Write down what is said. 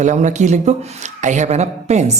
তাহলে আমরা কি লিখবো? I have enough pens.